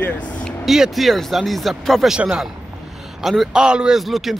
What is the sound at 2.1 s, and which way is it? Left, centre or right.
Speech, centre.